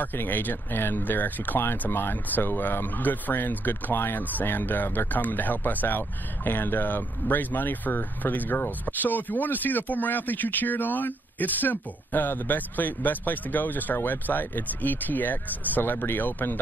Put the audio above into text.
Marketing agent, and they're actually clients of mine. So good friends, good clients, and they're coming to help us out and raise money for these girls. So if you want to see the former athletes you cheered on, it's simple. The best place to go is just our website. It's etxcelebrityopen.